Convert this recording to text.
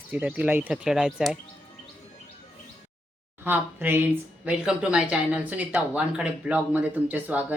तिथं तिला इथं खेळायचं आहे. हा friends, welcome to my channel Sunita Wankhede ब्लॉगमध्ये तुमचे स्वागत.